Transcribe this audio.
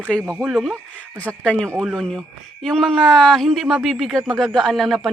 Kayo mahulog, no? Masaktan yung ulo nyo. Yung mga hindi mabibigat, magagaan lang na.